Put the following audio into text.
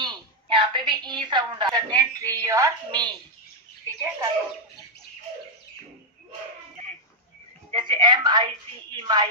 यहाँ पे भी ई साउंड करते हैं, ट्री और मी, ठीक है, कर लो। जैसे MICE माई।